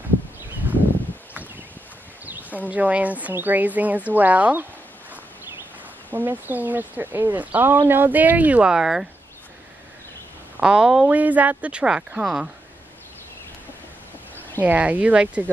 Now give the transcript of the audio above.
Enjoying some grazing as well. We're missing Mr. Aiden. Oh no, there you are. Always at the truck, huh? Yeah, you like to go.